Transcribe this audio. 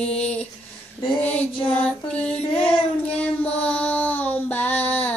Rejapy reñemomba.